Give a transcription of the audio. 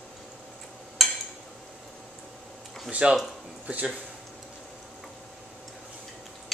Michelle, put your.